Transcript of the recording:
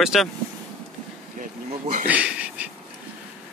Костя? Блядь, не могу.